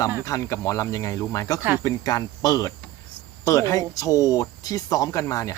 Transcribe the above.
สำคัญกับหมอลำยังไงรู้ไหมก็คือเป็นการเปิดให้โชว์ที่ซ้อมกันมาเนี่ย